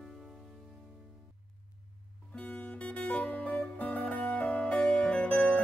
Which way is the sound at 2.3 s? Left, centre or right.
Left.